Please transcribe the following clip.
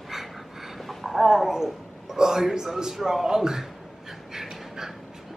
Oh, you're so strong.